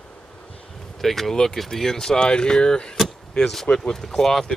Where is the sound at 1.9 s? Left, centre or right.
Centre.